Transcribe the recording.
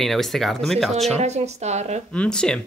Queste card mi piacciono. Sono le Rising Star. Sì.